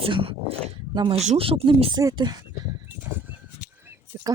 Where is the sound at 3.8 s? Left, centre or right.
Right.